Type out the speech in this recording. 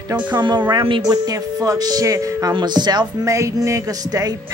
Don't come around me with that fuck shit. I'm a self-made nigga, stay.